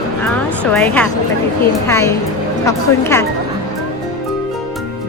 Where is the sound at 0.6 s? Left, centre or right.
Centre.